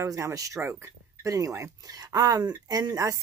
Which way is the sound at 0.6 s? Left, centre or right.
Right.